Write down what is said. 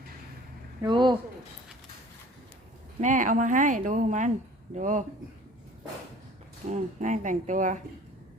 ดู แม่เอามาให้ดูมัน ดู นั่งแต่งตัว